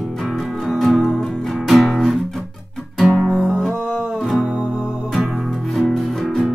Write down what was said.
Oh.